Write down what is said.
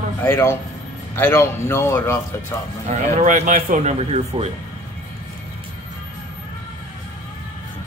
I don't know it off the top of my head. All right, I'm going to write my phone number here for you.